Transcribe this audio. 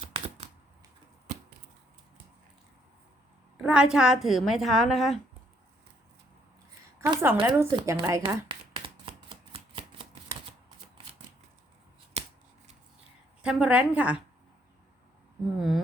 ราชาถือไม้เท้านะคะ เขาส่องและรู้สึกอย่างไรคะ Temperance ค่ะ